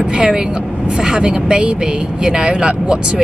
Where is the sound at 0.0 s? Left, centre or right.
Centre.